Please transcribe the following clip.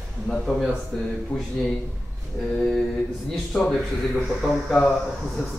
Natomiast później zniszczony przez jego potomka ze